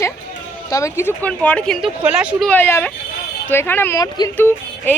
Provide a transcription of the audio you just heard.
তবে কিছুক্ষণ পর কিন্তু খোলা শুরু হয়ে যাবে। তো এখানে মোট কিন্তু এই